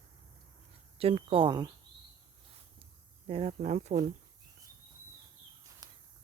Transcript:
จนก่อง ได้รับน้ำฝน